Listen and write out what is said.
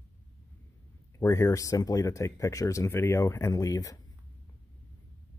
We're here simply to take pictures and video and leave.